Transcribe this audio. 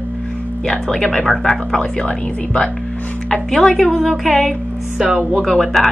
Yeah, until I get my mark back, I'll probably feel uneasy, but I feel like it was okay, so we'll go with that.